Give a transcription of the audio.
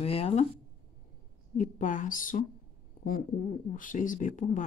Ela e passo com o 6B por baixo.